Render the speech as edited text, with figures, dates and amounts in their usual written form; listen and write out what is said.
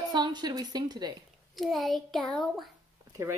What song should we sing today? Let it go. Okay, ready?